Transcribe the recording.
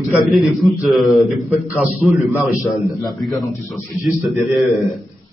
Cabinet d'écoute du prophète Krasso, le maréchal. La brigade anti-sorcière. Juste derrière.